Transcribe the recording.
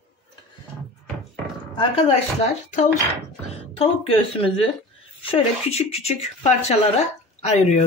Arkadaşlar tavuk göğsümüzü şöyle küçük küçük parçalara ayırıyoruz.